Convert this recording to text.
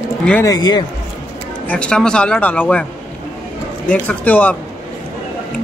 ये देखिए एक्स्ट्रा मसाला डाला हुआ है, देख सकते हो आप।